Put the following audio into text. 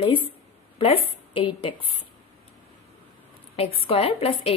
plus 8x, x square plus 8.